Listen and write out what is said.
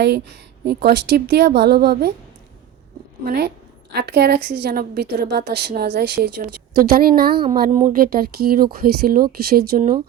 তাই কস্টিপ দিয়া ভালোভাবে মানে আটকায় রাখছি যেন ভিতরে বাতাস না যায় সেই জন্য। তো জানি না আমার মুরগিটার কী রোগ হয়েছিল, কিসের জন্য।